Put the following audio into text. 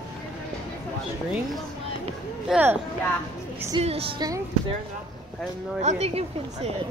Strings? Yeah. Yeah. You see the string? Is there enough? I have no idea. I don't think you can see it.